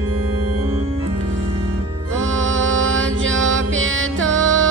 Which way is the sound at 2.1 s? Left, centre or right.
Right.